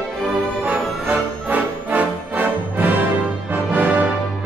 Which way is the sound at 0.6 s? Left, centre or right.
Right.